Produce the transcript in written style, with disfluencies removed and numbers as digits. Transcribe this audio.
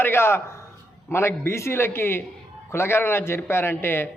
మనకి బీసీలకి కులగణన జరిపారంటే.